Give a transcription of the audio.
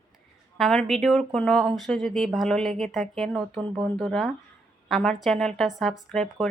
আমার ভিডিওর কোনো অংশ যদি ভালো লেগে থাকে, নতুন বন্ধুরা আমার চ্যানেলটা সাবস্ক্রাইব করে।